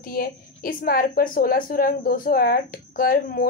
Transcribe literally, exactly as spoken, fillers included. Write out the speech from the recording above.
है। इस मार्ग पर सोलह सुरंग, दो सौ आठ कर्व मोड़।